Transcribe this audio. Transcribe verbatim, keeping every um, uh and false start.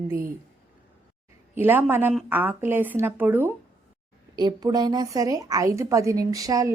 ఇలా మనం ఆకలేసినప్పుడు ఎప్పుడైనా సరే ఐదు పది నిమిషాలు.